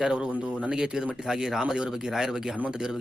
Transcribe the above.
ಅವರು ಒಂದು ನನಗೆ ತಿಳಿದ ಮಟ್ಟಿಗೆ ಹಾಗೆ ರಾಮ ದೇವರ ಬಗ್ಗೆ, ರಾಯರ ಬಗ್ಗೆ, ಹನುಮಂತ ದೇವರ ಬಗ್ಗೆ.